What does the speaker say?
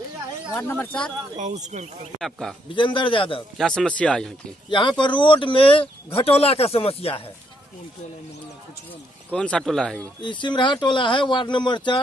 Ward number 4। आपका विजेंद्र यादव। क्या समस्या है यहाँ की? यहाँ पर रोड में घटोला का समस्या है। कौन सा टोला है ये? सिमरा टोला है, वार्ड नंबर 4।